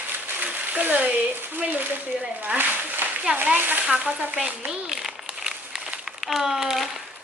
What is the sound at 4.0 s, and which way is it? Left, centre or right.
Speech, right.